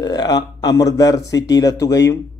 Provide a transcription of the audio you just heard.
Amritsar സിറ്റിയിലെത്തുകയും.